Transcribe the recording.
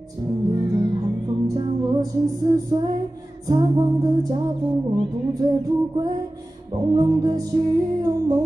今夜的寒风将我心撕碎，仓皇的脚步我不醉不归，朦胧的细雨。